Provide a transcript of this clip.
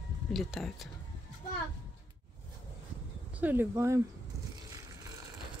Летают. Заливаем.